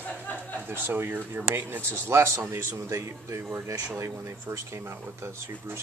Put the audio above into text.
So your maintenance is less on these than they were initially when they first came out with the Seabrew.